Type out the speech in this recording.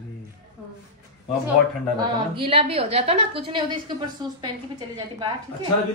वहाँ बहुत ठंडा रहता है ना? गीला भी हो जाता ना, कुछ नहीं होता, इसके ऊपर शूज पहन के भी चले जाती बाहर, ठीक है। अच्छा।